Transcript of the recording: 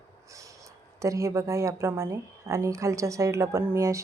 तर हे बघा याप्रमाणे. आणि खालच्या साईडला पण मी अशी.